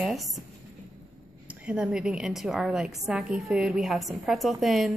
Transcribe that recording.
And then moving into our like snacky food, we have some pretzel thins.